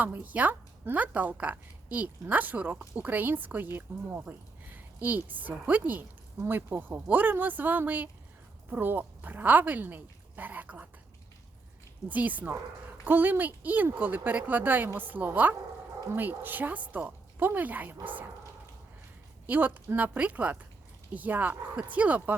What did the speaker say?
Вами я, Наталка, і наш урок української мови. І сьогодні ми поговоримо з вами про правильний переклад. Дійсно, коли ми інколи перекладаємо слова, ми часто помиляємося. І от, наприклад, я хотіла б вам